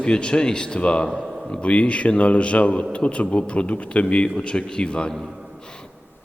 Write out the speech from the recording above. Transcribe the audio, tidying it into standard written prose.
Niebezpieczeństwa, bo jej się należało to, co było produktem jej oczekiwań.